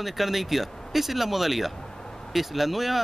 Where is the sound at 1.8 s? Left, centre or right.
Left.